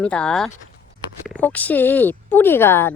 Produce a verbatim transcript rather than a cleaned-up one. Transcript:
혹시 뿌리가